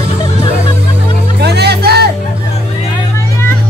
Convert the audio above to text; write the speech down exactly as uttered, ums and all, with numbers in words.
Ganese!